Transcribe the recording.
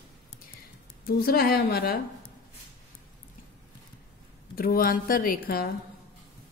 दूसरा है हमारा ध्रुवांतर रेखा।